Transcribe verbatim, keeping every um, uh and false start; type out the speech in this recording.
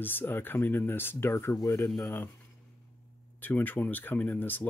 Uh, coming in this darker wood, and the two inch one was coming in this